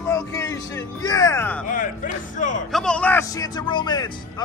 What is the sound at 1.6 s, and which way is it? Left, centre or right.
Speech, left.